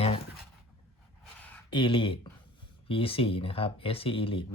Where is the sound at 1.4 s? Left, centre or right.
Centre.